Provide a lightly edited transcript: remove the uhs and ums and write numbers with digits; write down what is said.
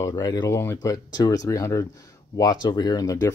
Right? It'll only put 200 or 300 watts over here in the